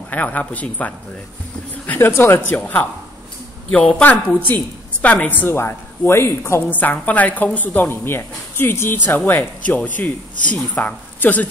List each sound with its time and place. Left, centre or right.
0.1 s a woman's voice: centre
1.9 s a woman's voice: left
5.5 s a man's voice: left
6.7 s a woman's voice: left